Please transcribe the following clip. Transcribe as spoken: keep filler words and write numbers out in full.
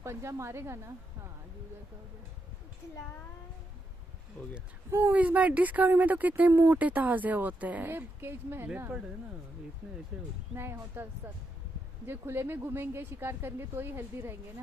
पंजा मारेगा ना। हाँ, उधर का हो गया। हो गया। मूवीज में, डिस्कवरी में तो कितने मोटे ताजे होते हैं। ये केज में है ना। लेपर्ड है ना, इतने ऐसे होते। नहीं होता सर, जो खुले में घूमेंगे, शिकार करेंगे तो ही हेल्दी रहेंगे ना।